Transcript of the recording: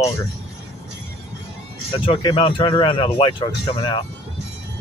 Longer. That truck came out and turned around. Now the white truck's coming out.